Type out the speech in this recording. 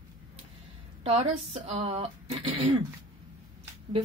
Taurus,